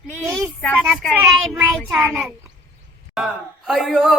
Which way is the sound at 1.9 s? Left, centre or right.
Centre.